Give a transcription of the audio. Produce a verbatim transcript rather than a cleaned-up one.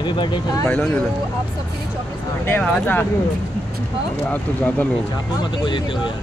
पहिलवान दिलं. आप सबके लिए चॉकलेट्स. अरे आज तो ज़्यादा लोग. मत कोई देते हो यार.